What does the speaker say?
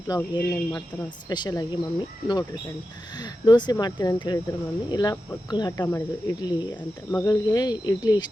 Blog ಏನೇನು ಮಾಡ್ತಾರೋ ಸ್ಪೆಷಲಾಗಿ mummy ನೋಡಿರಿ ಫ್ರೆಂಡ್ಸ್. ದೋಸೆ ಮಾಡ್ತೀನಿ ಅಂತ ಹೇಳಿದ್ರು ಮಮ್ಮಿ. ಇಲ್ಲ, ಮಕ್ಕಳು ಹಠ ಮಾಡಿದ್ರು ಇಡ್ಲಿ ಅಂತ. ಮಗಳಿಗೆ ಇಡ್ಲಿ ಇಷ್ಟ.